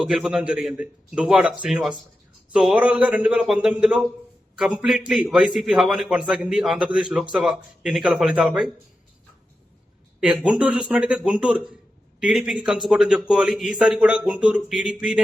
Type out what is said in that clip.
గెలుపొందడం జరిగింది Duvvada Srinivas. So overall గా 2019లో completely YCP హవాని కొనసాగింది ఆంధ్రప్రదేశ్ లోక్సభ ఎన్నికల ఫలితాలపై. గుంటూరు చూసుకున్నట్టయితే గుంటూరు టీడీపీకి కంచుకోవడం చెప్పుకోవాలి. ఈసారి కూడా గుంటూరు టీడీపీనే.